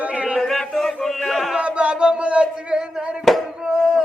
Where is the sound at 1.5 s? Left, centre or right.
Right.